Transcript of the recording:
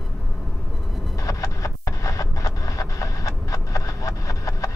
(no speech)